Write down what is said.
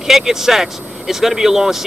Can't get sacks, it's going to be a long season.